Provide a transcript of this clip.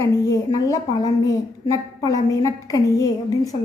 கனியே, நல்ல பழமே, நட்பழமே, நற்கனியே அப்படின்னு.